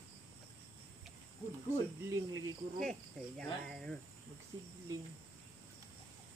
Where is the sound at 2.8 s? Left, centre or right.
Centre.